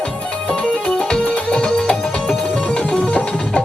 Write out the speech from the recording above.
(no speech)